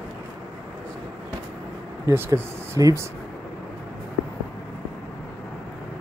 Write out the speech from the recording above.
ये इसके स्लीव्स।